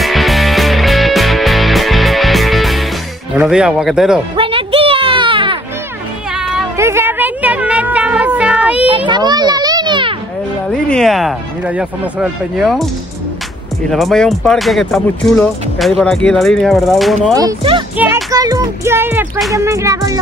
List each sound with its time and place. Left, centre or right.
0.0 s music: centre
3.3 s speech: centre
4.4 s a sound: right
6.3 s music: centre
8.8 s a sound: centre
10.7 s speech: centre
13.8 s speech: centre
17.3 s speech: centre